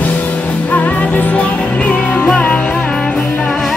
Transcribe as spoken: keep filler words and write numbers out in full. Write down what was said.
I just wanna live while I'm alive.